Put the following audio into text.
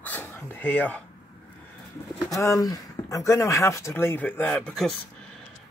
And here. I'm going to have to leave it there because